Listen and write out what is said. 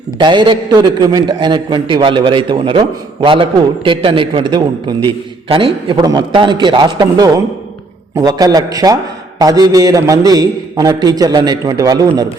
Direct recruitment అయినటువంటి వాళ్ళు ఎవరైతే ఉన్నారో వాళ్ళకు టెట్ అనేటువంటిది ఉంటుంది. కానీ ఇప్పుడు మొత్తానికి రాష్ట్రంలో 1,10,000 మంది మన టీచర్లు అనేటువంటి వాళ్ళు ఉన్నారు.